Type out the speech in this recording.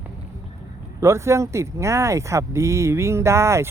รถเครื่องติดง่ายขับดีวิ่งได้